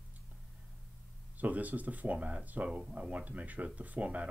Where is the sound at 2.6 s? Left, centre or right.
Centre.